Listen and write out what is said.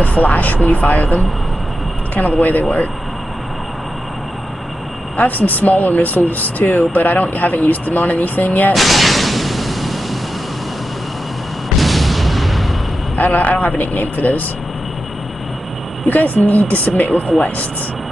Flash when you fire them. It's kind of the way they work. I have some smaller missiles too, but I haven't used them on anything yet. I don't have a nickname for those. You guys need to submit requests.